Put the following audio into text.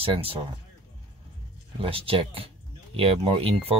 Sensor. Let's check. You have more info.